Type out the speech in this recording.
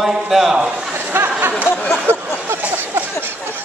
Right now.